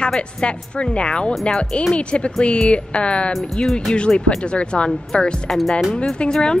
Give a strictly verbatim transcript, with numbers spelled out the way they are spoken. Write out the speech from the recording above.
Have it set for now. Now, Amy, typically, um, you usually put desserts on first and then move things around?